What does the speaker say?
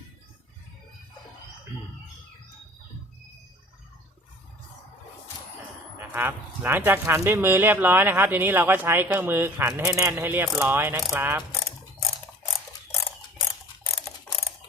นะครับ หลังจากขันด้วยมือเรียบร้อยนะครับ ทีนี้เราก็ใช้เครื่องมือขันให้แน่นให้เรียบร้อยนะครับ